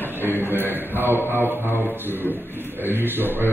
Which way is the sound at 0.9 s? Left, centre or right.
Right.